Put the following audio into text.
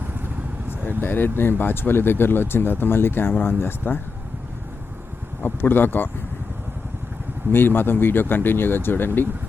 సరే, డైరెక్ట్ నేను బాచుపల్లి దగ్గరలో వచ్చిన తర్వాత మళ్ళీ కెమెరా ఆన్ చేస్తా. అప్పుడు దాకా మీరు మాత్రం వీడియో కంటిన్యూగా చూడండి.